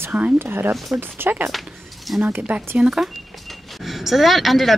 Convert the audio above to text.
Time to head up towards the checkout, and I'll get back to you in the car. So that ended up